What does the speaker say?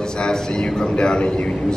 Just ask that you come down and you use.